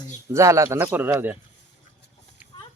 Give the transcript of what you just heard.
झालं आता, नको रे, राहू द्या.